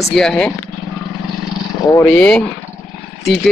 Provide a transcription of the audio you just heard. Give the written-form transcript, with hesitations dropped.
गया है। और ये टीके।